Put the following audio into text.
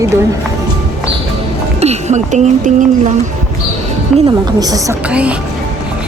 Doon. Magtingin-tingin lang. Hindi naman kami sasakay.